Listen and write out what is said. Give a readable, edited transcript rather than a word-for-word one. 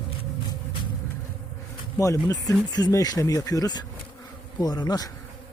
Malumunuz süzme işlemi yapıyoruz bu aralar.